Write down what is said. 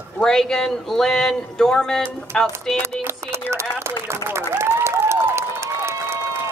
Reagan Lynn Dorman, Outstanding Senior Athlete Award.